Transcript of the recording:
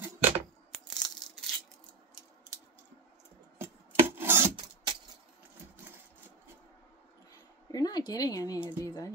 You're not getting any of these onions.